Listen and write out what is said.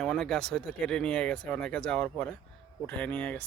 অনেক গাছ হয়তো কেটে নিয়ে গেছে, অনেকে যাওয়ার পরে উঠায় নিয়ে গেছে।